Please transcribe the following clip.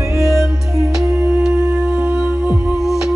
Em thiếu.